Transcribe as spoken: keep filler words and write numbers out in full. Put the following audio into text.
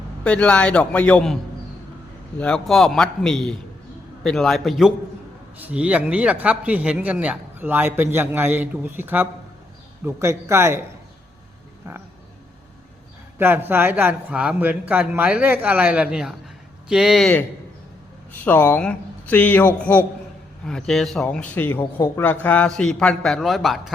เป็นลายดอกมะยม แล้วก็มัดหมี่ เป็นลายประยุกต์ สีอย่างนี้แหละครับที่เห็นกันเนี่ย ลายเป็นยังไงดูสิครับ ดูใกล้ๆ ด้านซ้ายด้านขวาเหมือนกันหมายเลขอะไรล่ะเนี่ย J สองสี่หกหก J สองสี่หกหก ราคา สี่พันแปดร้อย บาทครับ